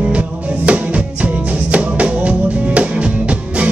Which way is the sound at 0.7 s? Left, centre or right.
Right.